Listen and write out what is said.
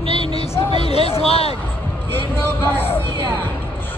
Knee needs to beat his leg. Gabriel Garcia.